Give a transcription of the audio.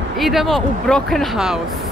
Idemo u Broken House.